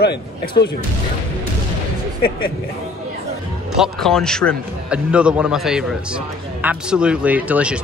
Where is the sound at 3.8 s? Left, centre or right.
Centre.